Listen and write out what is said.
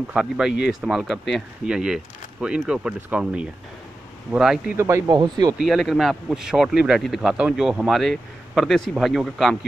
खारजी भाई ये इस्तेमाल करते हैं या ये, तो इनके ऊपर डिस्काउंट नहीं है। वैरायटी तो भाई बहुत सी होती है, लेकिन मैं आपको कुछ शॉर्टली वैरायटी दिखाता हूँ जो हमारे परदेसी भाइयों के काम की।